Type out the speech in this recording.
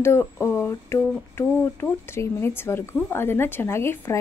ಒಂದು 2 to 3 ಮಿನಿಟ್ಸ್ವರೆಗೂ ಅದನ್ನು ಚೆನ್ನಾಗಿ ಫ್ರೈ.